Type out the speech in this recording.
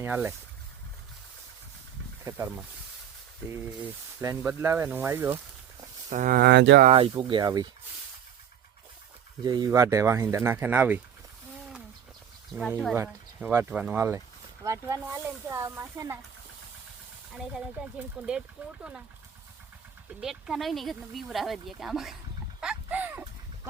હાલે ખેતરમાં તે લાઈન બદલાવે ને હું આવ્યો ત્યાં જો આ પૂગે આવી, જે ઈ વાટે વાહિંદા નાખે ને આવી ને ઈ વાટવાનું હાલે. વાટવાનું હાલે ને. જો આમાં છે ને, અને સાથે ત્યાં ઝીણકું ડેટકું હતું ને, તે ડેટકા નહીં ને બીવરાવે દે કે આમાં.